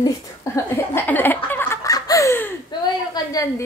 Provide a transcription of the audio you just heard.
Dito. Tumayo ka dyan.